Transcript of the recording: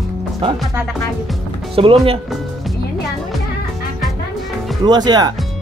Hah? Ada kayu. Sebelumnya? Ini anunya, angkatannya. Luas ya?